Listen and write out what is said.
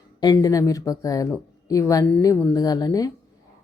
ఎండిన మిరపకాయలు ఇవన్నీ ముందుగానే.